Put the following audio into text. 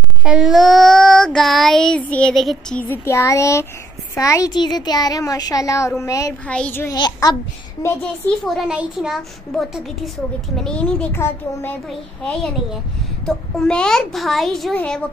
Hello guys, ये देखिए चीज़ें तैयार हैं, सारी चीज़ें तैयार हैं माशाल्लाह। और उमैर भाई जो है, अब मैं जैसी ही फ़ौरन आई थी ना, बहुत थकी थी, सो गई थी, मैंने ये नहीं देखा कि उमैर भाई है या नहीं है। तो उमैर भाई जो है वो।